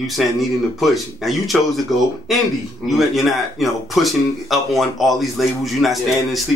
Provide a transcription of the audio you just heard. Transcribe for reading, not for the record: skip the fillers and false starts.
You saying needing to push. Now you chose to go indie. You're not, you know, pushing up on all these labels. You're not standing and sleeping.